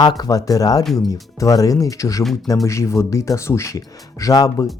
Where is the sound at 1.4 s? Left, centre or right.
Left.